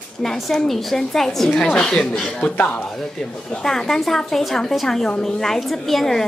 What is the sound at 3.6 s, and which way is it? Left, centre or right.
A woman's voice, centre.